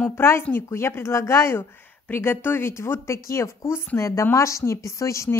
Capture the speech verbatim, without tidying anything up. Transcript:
Празднику я предлагаю приготовить вот такие вкусные домашние песочные.